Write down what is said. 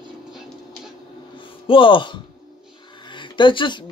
Whoa. That's just